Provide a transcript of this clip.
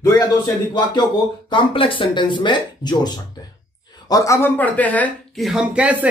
दो या दो से अधिक वाक्यों को कॉम्प्लेक्स सेंटेंस में जोड़ सकते हैं। और अब हम पढ़ते हैं कि हम कैसे।